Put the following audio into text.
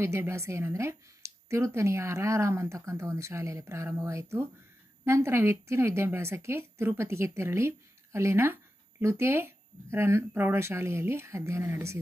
ವಿದ್ಯಾಭ್ಯಾಸ ಏನಂದರೆ ತಿರುತ್ತಣಿಯ ಅಲಾರಾಮ್ ಅಂತಕ್ಕಂಥ ಒಂದು ಶಾಲೆಯಲ್ಲಿ ಪ್ರಾರಂಭವಾಯಿತು. ನಂತರ ಹೆಚ್ಚಿನ ವಿದ್ಯಾಭ್ಯಾಸಕ್ಕೆ ತಿರುಪತಿಗೆ ತೆರಳಿ ಅಲ್ಲಿನ ಲುಥೇರನ್ ಪ್ರೌಢಶಾಲೆಯಲ್ಲಿ ಅಧ್ಯಯನ ನಡೆಸಿದರು.